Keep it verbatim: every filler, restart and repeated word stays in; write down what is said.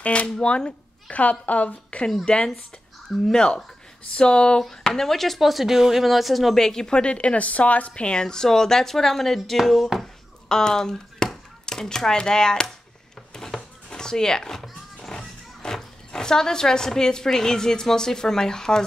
And one cup of condensed milk. So, and then what you're supposed to do, even though it says no bake, you put it in a saucepan. So that's what I'm gonna do, um, and try that. So yeah. I saw this recipe. It's pretty easy. It's mostly for my husband.